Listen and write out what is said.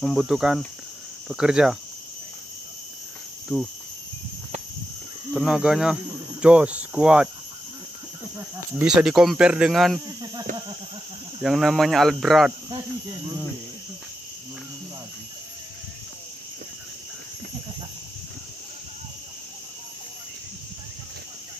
Membutuhkan pekerja. Tuh. Tenaganya jos, kuat. Bisa di-compare dengan yang namanya alat berat.